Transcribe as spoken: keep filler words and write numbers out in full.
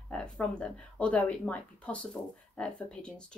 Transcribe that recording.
uh, from them, although it might be possible uh, for pigeons to